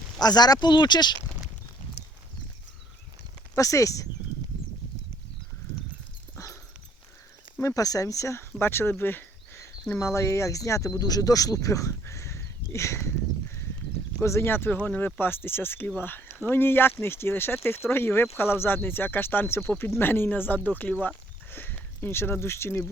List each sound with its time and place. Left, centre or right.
0.2 s speech: left
3.5 s speech: left
6.3 s dog: left
7.6 s speech: left
8.5 s speech: left
10.0 s speech: left
14.2 s speech: left